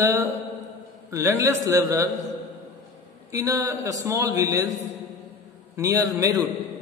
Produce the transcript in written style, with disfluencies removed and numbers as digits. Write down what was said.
A landless laborer in a small village near Meerut.